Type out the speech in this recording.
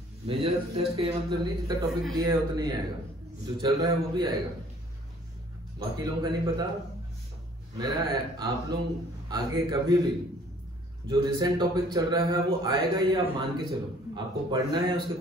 Major test का ये मतलब नहीं जितना टॉपिक दिया है उतना ही आएगा, जो चल रहा है वो भी आएगा। बाकी लोगों का नहीं पता। मेरा आप लोग आगे कभी भी जो रिसेंट टॉपिक चल रहा है वो आएगा, ये आप मान के चलो। आपको पढ़ना है, उसके।